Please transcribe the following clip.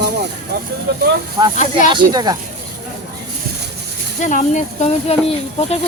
5 KG 80 টাকা। দেন আপনি tomato আমি কত?